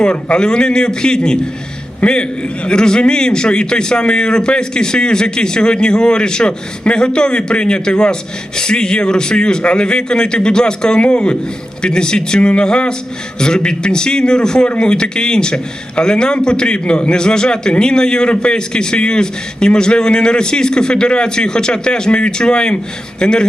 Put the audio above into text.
Але вони необхідні. Ми розуміємо, що і той самий Європейський Союз, який сьогодні говорить, що ми готові прийняти вас в свій Євросоюз, але виконайте, будь ласка, умови, піднесіть ціну на газ, зробіть пенсійну реформу і таке інше. Але нам потрібно не зважати ні на Європейський Союз, ні, можливо, ні на Російську Федерацію, хоча теж ми відчуваємо енергетичну.